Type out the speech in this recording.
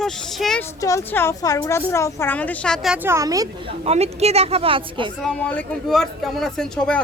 শেষ চলছে offer, উড়াধুরা offer. আমাদের সাথে আছে অমিত। অমিত, কি দেখাবো আজকে? আসসালামু আলাইকুম ভিউয়ার্স, কেমন আছেন সবাই?